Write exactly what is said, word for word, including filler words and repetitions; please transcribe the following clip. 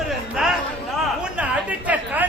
இருந்தா உன்னை அடிச்ச.